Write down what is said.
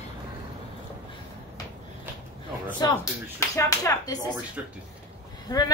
No, so, chop, chop. This is restricted. Remember.